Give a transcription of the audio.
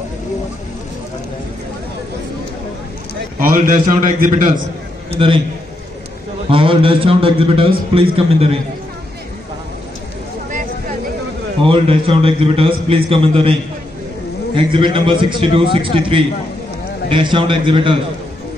All Dachshund exhibitors in the ring. All Dachshund exhibitors, please come in the ring. All Dachshund exhibitors, please come in the ring. Exhibit number 62, 63. Dachshund exhibitors.